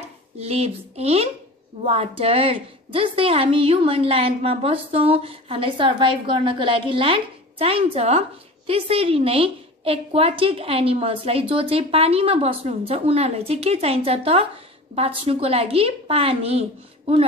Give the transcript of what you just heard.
Lives in water. जस्तै हामी human ल्यान्डमा बस्छौँ, हामीलाई सर्भाइभ गर्नको लागि ल्यान्ड चाहिन्छ। त्यसरी नै एक्वाटिक एनिमल्सलाई, जो चाहिँ पानीमा बस्नुहुन्छ, उनीहरूलाई चाहिँ के चाहिन्छ त बाँच्नुको लागि? पानी।